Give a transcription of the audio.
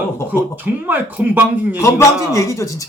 그 정말 건방진 얘기. 건방진 얘기죠, 진짜.